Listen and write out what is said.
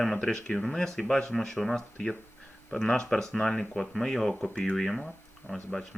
Трішки вниз і бачимо, що у нас тут є наш персональний код. Ми його копіюємо. Ось бачимо.